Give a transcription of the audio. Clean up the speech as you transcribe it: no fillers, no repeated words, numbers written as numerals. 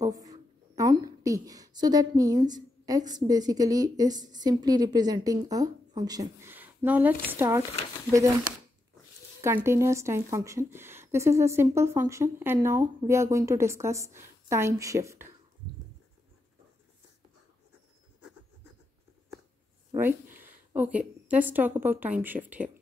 Of on t. So that means x basically is simply representing a function. Now let's start with a continuous time function. This is a simple function, and now we are going to discuss time shift, right? Okay, let's talk about time shift here.